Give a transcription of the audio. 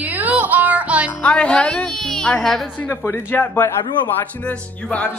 You are annoying. I haven't seen the footage yet, but everyone watching this, you've obviously